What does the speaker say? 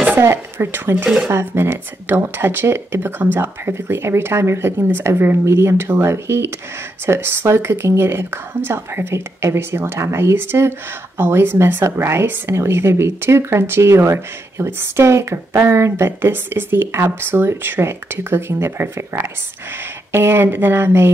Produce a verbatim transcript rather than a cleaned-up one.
Set for twenty-five minutes. Don't touch it. It becomes out perfectly every time you're cooking this over a medium to low heat. So it's slow cooking it, it comes out perfect every single time. I used to always mess up rice and it would either be too crunchy or it would stick or burn, but this is the absolute trick to cooking the perfect rice. And then I made